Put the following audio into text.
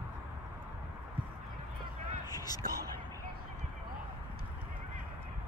She's calling me.